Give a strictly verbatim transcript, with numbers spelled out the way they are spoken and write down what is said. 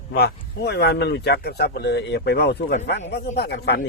ว่าโอ้ยวันมันรู้จักกับซับเลยเอกไปเว้าสู้กันฟังว่าคือพากันฝัน